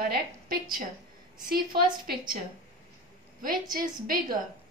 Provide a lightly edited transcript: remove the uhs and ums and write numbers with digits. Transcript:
Correct picture. See first picture. Which is bigger?